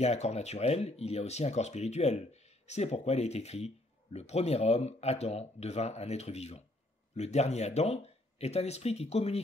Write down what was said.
Y a un corps naturel, il y a aussi un corps spirituel. C'est pourquoi il est écrit: le premier homme, Adam, devint un être vivant. Le dernier Adam est un esprit qui communique.